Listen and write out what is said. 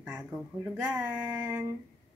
Bagong Hulugan.